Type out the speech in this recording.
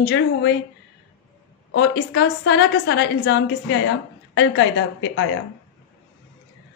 इंजर हुए और इसका सारा का सारा इल्ज़ाम किस पे आया? अलकायदा पे आया।